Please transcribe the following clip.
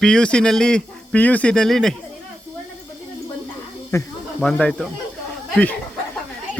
PUCನಲ್ಲಿ ಬಂದಾಯಿತು.